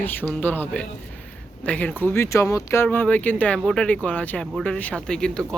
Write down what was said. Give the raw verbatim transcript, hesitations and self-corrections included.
সুন্দর হবে। দেখেন খুবই চমৎকারভাবে কিন্তু এমব্রয়ডারি করা আছে, এমব্রয়ডারির সাথে কিন্তু।